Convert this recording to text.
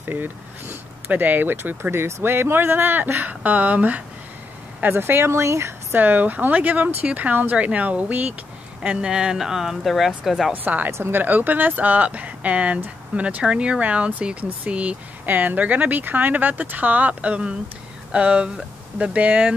Food a day, which we produce way more than that as a family. So I only give them 2 pounds right now a week, and then the rest goes outside. So I'm gonna open this up and I'm gonna turn you around so you can see, and they're gonna be kind of at the top of the bin.